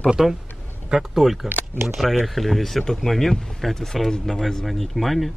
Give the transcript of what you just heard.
Потом, как только мы проехали весь этот момент, Катя сразу давай звонить маме.